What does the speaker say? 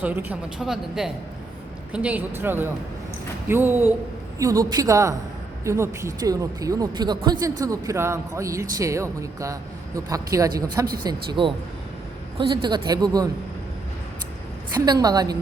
이렇게 한번 쳐봤는데 굉장히 좋더라고요. 요 높이가, 요 높이 있죠? 요 높이가 콘센트 높이랑 거의 일치해요. 보니까 요 바퀴가 지금 30cm고 콘센트가 대부분 300마감인데.